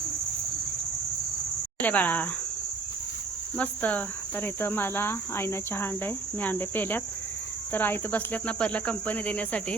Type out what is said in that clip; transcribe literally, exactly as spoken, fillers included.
आले बाळा, मस्त. तर इथं मला आईनं चहा आणलाय, मी अंडे पेल्यात. तर आई तर बसल्यात ना परला कंपनी देण्यासाठी.